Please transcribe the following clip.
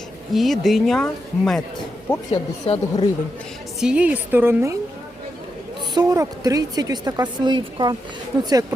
І диня мед по 50 гривень. З цієї сторони 40, 30 ось така сливка. Ну, це як.